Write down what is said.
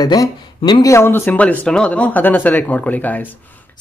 ಇದೆ. ನಿಮಗೆ ಯಾವೊಂದು ಸಿಂಬಲ್ ಇಷ್ಟನೋ ಅದನ್ನು ಸೆಲೆಕ್ಟ್ ಮಾಡ್ಕೊಳ್ಳಿ ಗಾಯ್ಸ್.